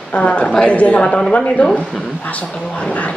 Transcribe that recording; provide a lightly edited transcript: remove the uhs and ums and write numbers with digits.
Bermain sama teman-teman itu, langsung keluar.